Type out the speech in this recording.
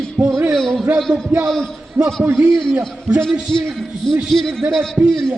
Порило, вже доп'ялось на погір'я, вже з несірих дере пір'я.